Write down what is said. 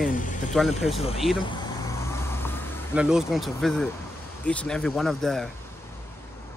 The dwelling places of Edom. And the Lord's going to visit each and every one of their.